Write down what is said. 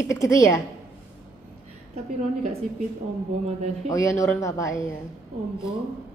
Sipit gitu ya? Tapi Roni gak sipit, ombo matanya. Oh iya, nurun bapak ya. Ombo.